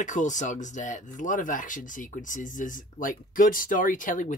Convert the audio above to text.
Cool songs there. There's a lot of action sequences. There's like good storytelling with